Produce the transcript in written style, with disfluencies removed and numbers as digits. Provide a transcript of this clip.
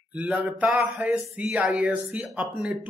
लगता है CISC अपने।